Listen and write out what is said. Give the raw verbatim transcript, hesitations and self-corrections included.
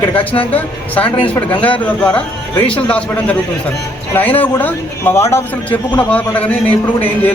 ఇక్కడికి వచ్చినాక sanitary inspector Gangadhar ద్వారా రిజిస్టర్లు దాచిపెట్టడం జరుగుతుంది సార్. అయినా కూడా మా వార్డ్ ఆఫీసర్లు చెప్పకుండా బాధపడ్డా కానీ నేను ఇప్పుడు కూడా ఏం చేయలేదు.